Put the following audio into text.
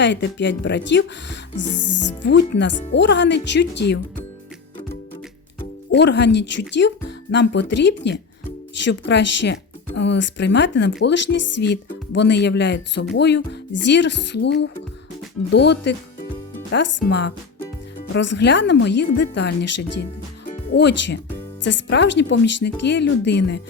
П'ять братів звуть нас органи чуттів. Органи чуттів нам потрібні, щоб краще сприймати навколишній світ. Вони являють собою зір, слух, дотик та смак. Розглянемо їх детальніше, діти. Очі – це справжні помічники людини.